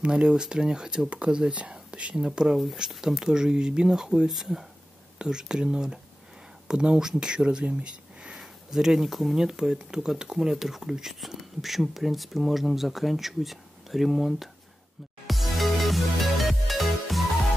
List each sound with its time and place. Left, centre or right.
0.0 s speech: centre
8.4 s speech: centre
15.2 s music: centre